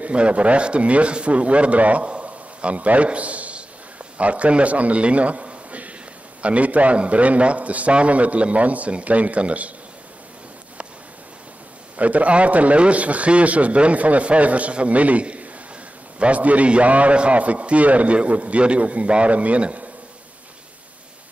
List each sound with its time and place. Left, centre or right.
0.0 s a man's voice: right
2.2 s a sound: right
4.2 s a man's voice: right
12.0 s a man's voice: right